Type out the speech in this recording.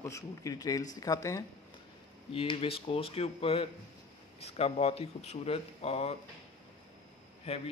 Suit की details दिखाते हैं। ये विस्कोस के ऊपर इसका बहुत ही खूबसूरत और हैवी।